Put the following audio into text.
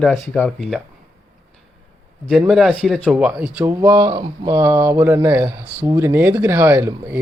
രാശിക്കാർക്കില്ല. ജന്മരാശിയിലെ ചൊവ്വ, ഈ ചൊവ്വ അതുപോലെ തന്നെ സൂര്യൻ, ഏത് ഗ്രഹമായാലും.